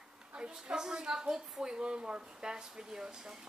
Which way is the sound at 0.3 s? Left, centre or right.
Centre.